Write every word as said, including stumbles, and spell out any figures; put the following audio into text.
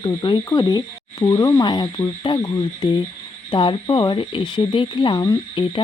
টোটোয় করে পুরো মায়াপুরটা ঘুরতে। তারপর এসে দেখলাম এটা।